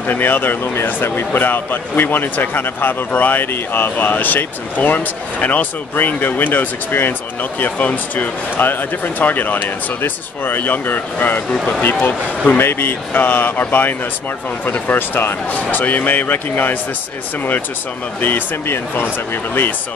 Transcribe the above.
Than the other Lumias that we put out, but we wanted to kind of have a variety of shapes and forms and also bring the Windows experience on Nokia phones to a different target audience. So this is for a younger group of people who maybe are buying the smartphone for the first time. So you may recognize this is similar to some of the Symbian phones that we released. So